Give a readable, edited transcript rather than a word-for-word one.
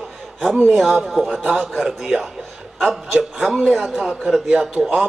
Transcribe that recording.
ہم نے آپ کو عطا کر دیا۔ اب جب ہم نے عطا کر دیا تو آپ